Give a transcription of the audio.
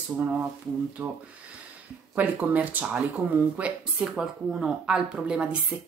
Sono appunto quelli commerciali. Comunque, se qualcuno ha il problema di